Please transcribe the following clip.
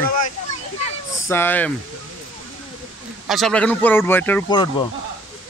সায়েম। আচ্ছা, আমরা এখন উপরে উঠবো, এটার উপরে উঠবো।